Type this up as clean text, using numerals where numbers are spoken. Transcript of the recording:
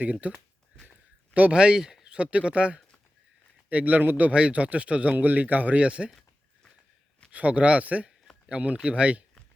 কিন্তু। তো ভাই সত্যি কথা, এগুলোর মধ্যে ভাই যথেষ্ট জঙ্গলি গাহরি আছে, সগরা আছে, এমনকি ভাই।